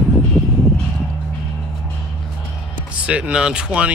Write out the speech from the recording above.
Sitting on 20.